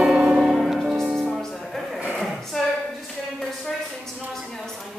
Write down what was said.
Just as far as that. Okay, so I'm just going to go straight into Nightingale Sang.